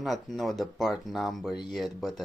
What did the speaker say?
Not know the part number yet, but